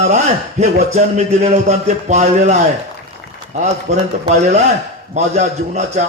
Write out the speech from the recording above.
आहे. हे वचन मी दिलेलं होतं आणि ते पाळलेलं आहे, आजपर्यंत पाळलेलं आहे. माझ्या जीवनाच्या.